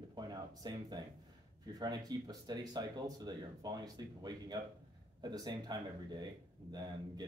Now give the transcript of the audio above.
To point out, same thing. If you're trying to keep a steady cycle so that you're falling asleep and waking up at the same time every day, then get